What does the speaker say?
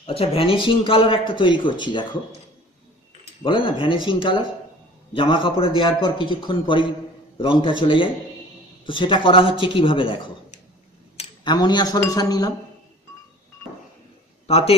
আচ্ছা, vanishing colour একটা তৈরি করছি, দেখো, বলে না ভ্যানিশিং কালার, জামা কাপড়ে দেওয়ার পর কিছুক্ষণ পরেই রংটা চলে যায়। তো সেটা করা হচ্ছে কিভাবে দেখো। অ্যামোনিয়া সলিউশন নিলাম, তাতে